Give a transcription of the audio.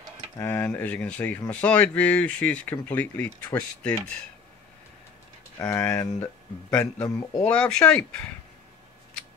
And as you can see from a side view, she's completely twisted and bent them all out of shape.